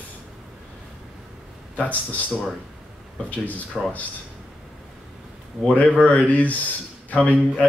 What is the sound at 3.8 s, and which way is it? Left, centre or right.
Speech, centre.